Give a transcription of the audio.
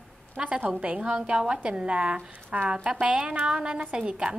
Nó sẽ thuận tiện hơn cho quá trình là các bé nó sẽ cảm.